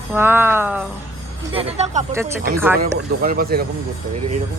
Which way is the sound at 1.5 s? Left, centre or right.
Centre.